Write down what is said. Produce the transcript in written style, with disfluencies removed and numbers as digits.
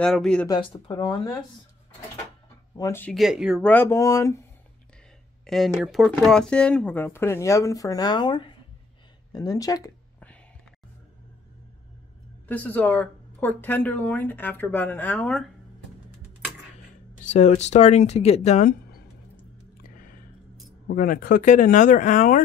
That'll be the best to put on this. Once you get your rub on and your pork broth in, we're going to put it in the oven for an hour and then check it. This is our pork tenderloin after about an hour. So it's starting to get done. We're going to cook it another hour.